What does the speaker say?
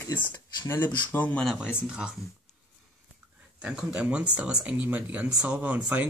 Ist schnelle Beschwörung meiner weißen Drachen. Dann kommt ein Monster, was eigentlich mal die ganzen Zauber- und Fallen.